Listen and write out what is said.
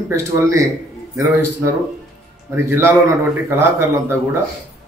ఫెస్టివల్ని నిర్వహిస్తున్నారు. మరి జిల్లాలో ఉన్నటువంటి కళాకారులంతా కూడా.